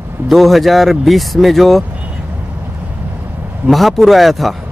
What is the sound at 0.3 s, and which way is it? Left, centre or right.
Speech, centre.